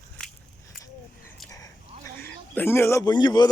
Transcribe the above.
தண்ணி எல்லாம் பொங்கி போகுது.